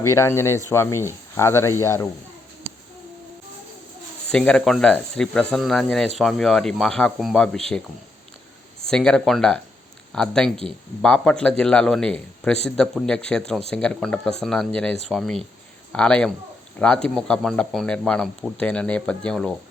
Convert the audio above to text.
వీరాంజనేయ స్వామి హాజరయ్యారు. సింగరకొండ శ్రీ ప్రసన్నాంజనేయ స్వామి వారి మహాకుంభాభిషేకం. సింగరకొండ అద్దంకి బాపట్ల జిల్లాలోని ప్రసిద్ధ పుణ్యక్షేత్రం సింగరకొండ ప్రసన్నాంజనేయ స్వామి ఆలయం రాతిముఖ మండపం నిర్మాణం పూర్తయిన నేపథ్యంలో.